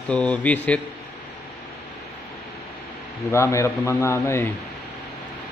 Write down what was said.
To visit. Di ba? Mahirap naman na ano eh.